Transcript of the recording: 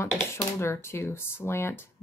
Want the shoulder to slant